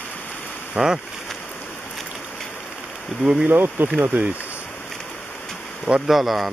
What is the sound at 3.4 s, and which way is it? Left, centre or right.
Speech, right.